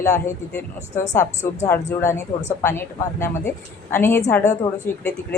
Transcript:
आहे तिथे नुसतं साफसूफ, झाडझूड आणि थोडंसं पाणी मारण्यामध्ये आणि हे झाडं थोडंसं इकडे तिकडे.